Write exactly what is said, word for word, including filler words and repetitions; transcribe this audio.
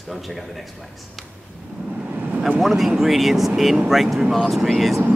Go and check out the next place. And one of the ingredients in Breakthrough Mastery is